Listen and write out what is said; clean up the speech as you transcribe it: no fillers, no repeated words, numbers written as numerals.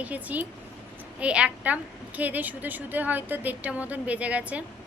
এসেছি এই একটা, খেয়ে দিয়ে শুতে শুতে হয়তো 1:30 মতন বেজে গেছে।